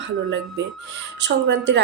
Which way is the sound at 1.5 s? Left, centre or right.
Right.